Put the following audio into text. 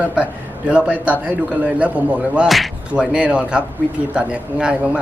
ไปเดี๋ยวเราไปตัดให้ดูกันเลย แล้วผมบอกเลยว่าสวยแน่นอนครับ วิธีตัดเนี่ยง่ายมากๆ